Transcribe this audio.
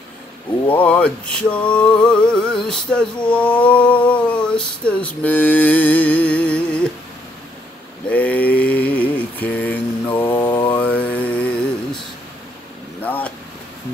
who are just as lost as me, making noise, not